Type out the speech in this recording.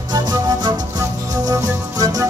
(no speech)